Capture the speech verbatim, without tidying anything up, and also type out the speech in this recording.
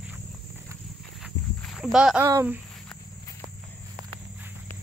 But, um,